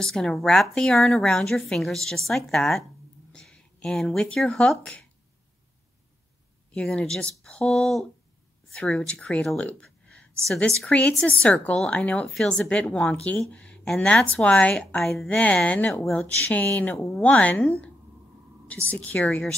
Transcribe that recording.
Just going to wrap the yarn around your fingers just like that. And with your hook, you're going to just pull through to create a loop. So this creates a circle. I know it feels a bit wonky, and that's why I then will chain one to secure your